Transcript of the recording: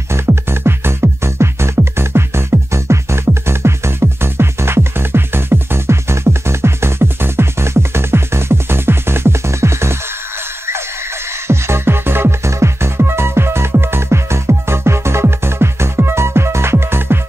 (no speech)